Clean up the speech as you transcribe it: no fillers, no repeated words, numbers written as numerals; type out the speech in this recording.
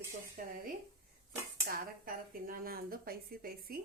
ಅದಕ್ಕೋಸ್ಕರ ರೀ ಸ್ವಲ್ಪ ಖಾರ ಖಾರ ತಿನ್ನೋಣ ಅಂದು ಪೈಸಿ ಪೈಸಿ.